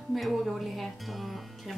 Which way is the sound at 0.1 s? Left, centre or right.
Centre.